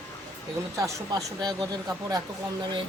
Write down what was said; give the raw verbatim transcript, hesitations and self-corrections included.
এগুলো চারশো পাঁচশো টাকা গজের কাপড়, এত কম দামে।